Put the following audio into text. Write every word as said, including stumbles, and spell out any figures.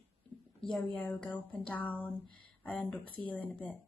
yo-yo, go up and down. I'd end up feeling a bit